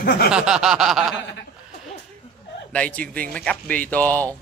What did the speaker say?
Đây chuyên viên make up Bito.